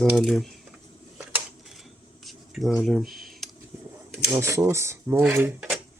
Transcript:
Далі. Насос новий.